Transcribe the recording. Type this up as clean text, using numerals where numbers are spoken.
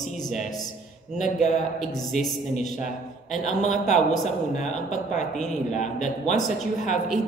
Diseases, naga-exist na ni siya. And ang mga tao sa una, ang pagpati nila that once that you have a